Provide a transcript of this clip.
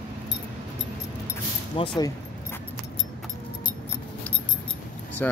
Mostly. So.